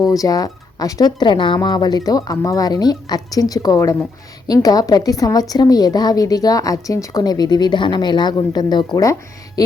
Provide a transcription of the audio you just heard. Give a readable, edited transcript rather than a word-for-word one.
పూజ, అష్టోత్తర నామావళితో అమ్మవారిని అర్చించుకోవడము. ఇంకా ప్రతి సంవత్సరం యథావిధిగా అర్చించుకునే విధి విధానం ఎలాగుంటుందో కూడా ఈ